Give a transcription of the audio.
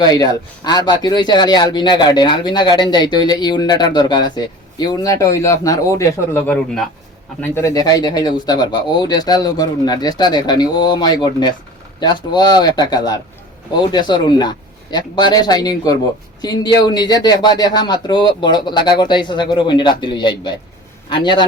Viral. আর বাকি রইছে খালি আলবিনা গার্ডেন। আলবিনা গার্ডেন যাইতে অইলে ই উড়নাটার দরকার আছে। ই উড়নাটা অইলো আপনার ও ড্রেসর লগর উড়না। আপনাইন্তরে দেখাইলে বুঝতা পারবা। ও ড্রেসটার লগর উড়না, ড্রেসটা দেখানি, oh my goodness, just wow একটা কালার। ও ড্রেসর উড়না একবারে শাইনিং করবো। ফিন্দিয়াও নিজে দেখবা, দেখা মাত্র বড় লাগা করতে ইচ্ছা করে বইনে রাখ দিলে যাইবা। আনিয়া।